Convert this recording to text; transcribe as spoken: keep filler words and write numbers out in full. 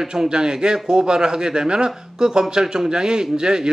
검찰총장에게 고발을 하게 되면은 그 검찰총장이 이제.